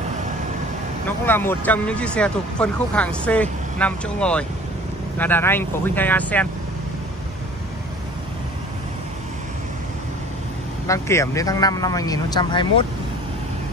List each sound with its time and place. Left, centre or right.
1.0 s speech: centre
10.9 s a man's voice: centre